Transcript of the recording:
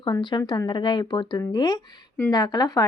కొంచెం తొందరగా అయిపోతుంది. ఇందాకలా.